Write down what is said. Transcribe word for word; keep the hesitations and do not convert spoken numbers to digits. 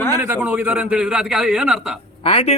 ಮುಂದೆನೆ ತಗೊಂಡು ಹೋಗಿದ್ದಾರೆ ಅಂತ ಹೇಳಿದ್ರೆ ಅದಕ್ಕೆ ಏನ್ ಅರ್ಥ? ಆಂಟಿ.